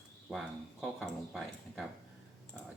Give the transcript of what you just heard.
วางข้อความลงไปนะครับ